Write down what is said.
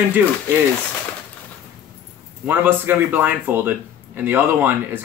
Gonna do is one of us is gonna be blindfolded and the other one is